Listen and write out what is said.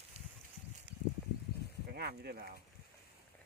ก็งามอยู่เด้อล่ะเอา